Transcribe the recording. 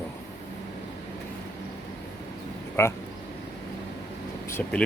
Diba? Sa Pilipinas.